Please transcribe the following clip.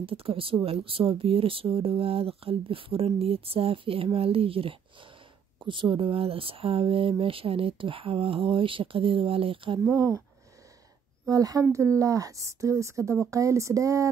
Dadka cusub oo igu soo biiro, soo dhawaada, qalbi furan, niyad saafi ah, maa la dhihi jire, kusoo dhawaada asxaabe. Meeshaaneet waxaa waa hooyo shaqadeeda waa la yaqaan maaho. Alxamdulilah, iska daba qaylis dheer.